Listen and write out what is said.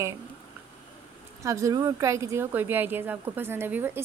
आप ज़रूर ट्राई कीजिएगा, कोई भी आइडियाज़ आपको पसंद है व्यूअर।